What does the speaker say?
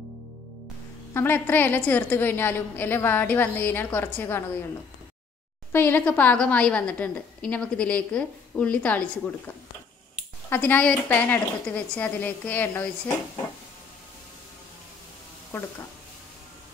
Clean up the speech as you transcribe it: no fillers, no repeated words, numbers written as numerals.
നമ്മൾ എത്ര ഇല ചേർത്ത് കഴിഞ്ഞാലും ഇല വാടി വന്നു കഴിഞ്ഞാൽ കുറച്ചേ കാണുകയുള്ളൂ. ഇപ്പോൾ ഇലയൊക്കെ പാകമായി വന്നിട്ടുണ്ട്. ഇനി നമുക്കിതിലേക്ക് ഉള്ളി താളിച്ച് കൊടുക്കാം. അതിനായി ഒരു പാൻ അടുപ്പത്ത് വെച്ച് അതിലേക്ക് എണ്ണ ഒഴിച്ച് കൊടുക്കാം.